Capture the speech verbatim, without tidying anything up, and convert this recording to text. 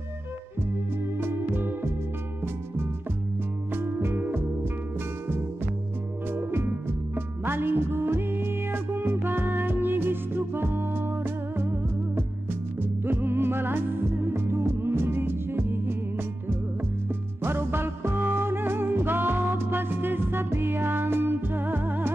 Malinconia compagna di sto cuore, tu non me lasci, tu non dici niente, fuori balcone, in coppa stessa pianta.